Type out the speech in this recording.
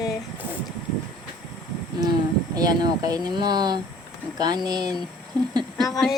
Ayan o, kainin mo. Ang kanin. Kakain.